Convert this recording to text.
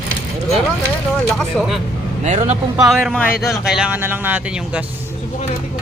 Meron, ayan oh, lakas oh. Meron na pong power mga idol. Ang kailangan na lang natin yung gas. Subukan natin kung